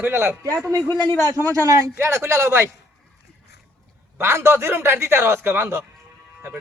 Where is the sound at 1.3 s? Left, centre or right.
Right.